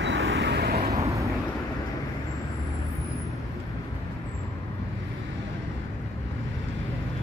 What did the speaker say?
(no speech)